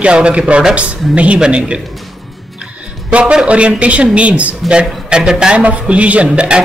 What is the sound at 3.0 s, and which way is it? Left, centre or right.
A man's voice, right.